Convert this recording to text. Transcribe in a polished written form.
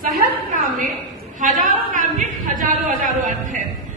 सहस्त्र नाम में हजारों नाम के हजारों हजारों अर्थ है।